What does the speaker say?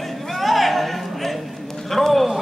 ドロー。